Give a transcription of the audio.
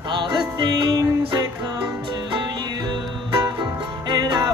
All the things that come to you, and I.